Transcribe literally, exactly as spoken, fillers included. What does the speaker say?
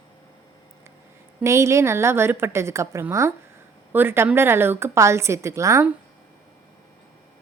நெய்யிலே நல்லா வறுப்பட்டதுக்கப்புறமா ஒரு டம்ளர் அளவுக்கு பால் சேர்த்துக்கலாம்.